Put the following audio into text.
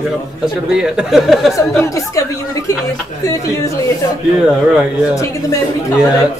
That's going to be it. Somebody will discover you in a cave 30 years later. Yeah, right, yeah. Taking the memory card out.